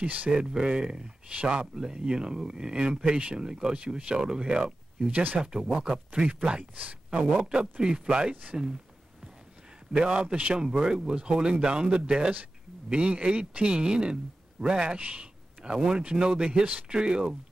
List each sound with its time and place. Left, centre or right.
0.0 s speech: right
0.3 s speech: centre
5.1 s speech: right
5.4 s speech: centre
6.8 s speech: right
7.8 s speech: right
9.9 s speech: right
15.0 s speech: right
15.6 s speech: right